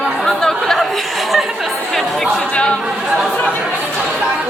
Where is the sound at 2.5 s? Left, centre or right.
Centre.